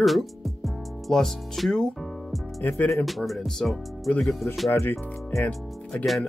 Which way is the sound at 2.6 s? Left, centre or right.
Left.